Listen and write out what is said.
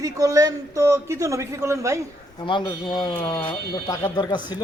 বিক্রি করলেন তো কি জন্য বিক্রি করলেন ভাই? আমার টাকার দরকার ছিল।